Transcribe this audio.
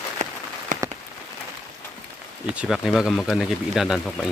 Ichibakniba gimikan dake bi·dan dantokbaenga.